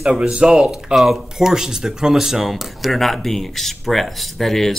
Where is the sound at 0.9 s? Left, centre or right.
Centre.